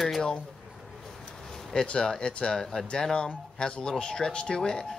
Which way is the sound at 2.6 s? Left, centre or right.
Centre.